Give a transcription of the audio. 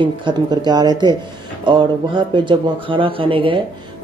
ख़त्म करके आ रहे थे और वहाँ पे जब वहाँ खाना खाने गए।